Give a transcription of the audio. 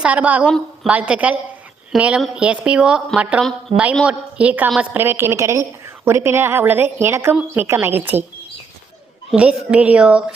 சார்பாகவும் வாழ்த்துக்கள். மேலும் எஸ்பிஓ மற்றும் பைமோட் e commerce private லிமிடெடில் உறுப்பினராக உள்ளது எனக்கும் மிக்க மகிழ்ச்சி. This video.